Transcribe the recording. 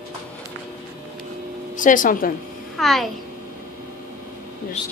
Say something. Hi. You're